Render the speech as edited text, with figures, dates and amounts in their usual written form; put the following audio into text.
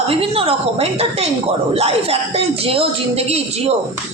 বিভিন্ন রকম এন্টারটেইন করো। লাইফ একটাই, জিও জিন্দেগি জিও।